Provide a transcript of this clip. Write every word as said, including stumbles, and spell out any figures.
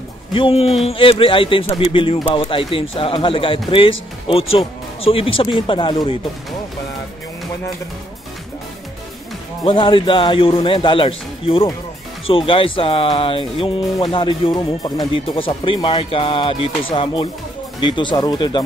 Yung every items na bibili mo, bawat items, ah, ang halaga ay three, eight. So ibig sabihin panalo rito. Oo, oh, panalo. Yung one hundred one hundred uh, euro na yan, dollars, euro. So guys, uh, yung one hundred euro mo pag nandito ka sa Primark, uh, dito sa mall, dito sa Rotterdam.